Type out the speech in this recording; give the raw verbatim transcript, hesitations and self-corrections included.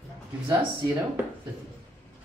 Gives us zero thirty.